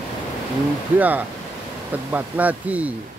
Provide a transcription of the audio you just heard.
เพื่อ ปฏิบัติหน้าที่